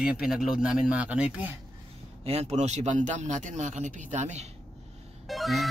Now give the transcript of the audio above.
Yung pinagload namin mga kanoypi. Ayan, puno si Bandam natin mga kanoypi. Dami. Ayan.